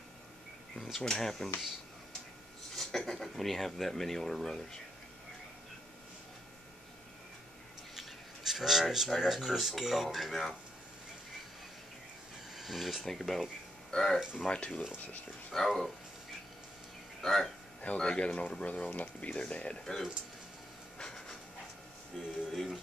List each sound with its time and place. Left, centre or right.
0.9 s speech: centre
2.7 s a sound: centre
3.1 s speech: centre
7.9 s speech: centre
12.5 s speech: centre
15.5 s speech: centre
17.2 s speech: centre
17.8 s speech: centre
21.0 s hiss: centre
22.1 s speech: centre